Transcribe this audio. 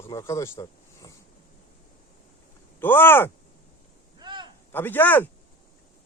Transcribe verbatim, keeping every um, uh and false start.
Bakın arkadaşlar. Doğan! Abi gel.